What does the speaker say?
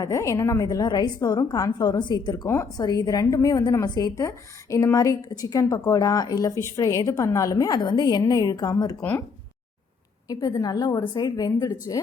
ஏன்னா நம்ம இதில் ரைஸ் ஃப்ளோரும் கார்ன்ஃப்ளவரும் சேர்த்துருக்கோம். ஸோ இது ரெண்டுமே வந்து நம்ம சேர்த்து இந்த மாதிரி சிக்கன் பக்கோடா இல்லை ஃபிஷ் ஃப்ரை எது பண்ணாலுமே அது வந்து எண்ணெய் இழுக்காமல் இருக்கும். இப்போ இது நல்லா ஒரு சைடு வெந்துடுச்சு.